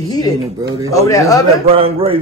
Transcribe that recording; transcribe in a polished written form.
Heated. Brody. Oh, that oven? That brown gravy.